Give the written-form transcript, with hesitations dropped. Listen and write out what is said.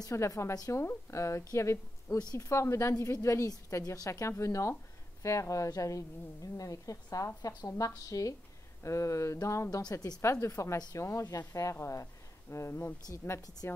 De la formation qui avait aussi forme d'individualisme, c'est-à-dire chacun venant faire, j'avais dû même écrire ça, faire son marché dans cet espace de formation. Je viens faire ma petite séance.